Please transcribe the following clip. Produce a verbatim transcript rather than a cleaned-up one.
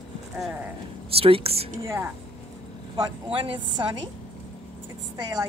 Uh, Streaks. Yeah. But when it's sunny, it stay like.